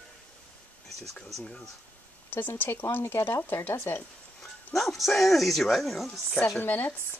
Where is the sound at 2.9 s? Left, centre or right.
Left.